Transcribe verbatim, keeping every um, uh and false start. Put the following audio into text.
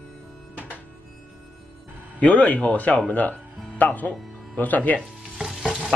油热以后，下我们的大葱和蒜片。